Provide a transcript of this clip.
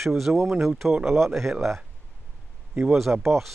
She was a woman who talked a lot to Hitler. He was her boss.